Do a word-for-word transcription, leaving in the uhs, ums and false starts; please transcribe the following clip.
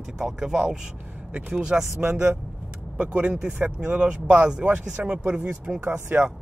E tal cavalos, aquilo já se manda para quarenta e sete mil euros base. Eu acho que isso é uma parvoíce por um Classe A.